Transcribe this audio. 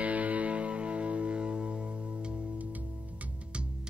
(no speech)